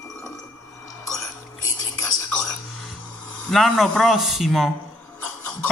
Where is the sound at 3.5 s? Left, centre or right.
Centre.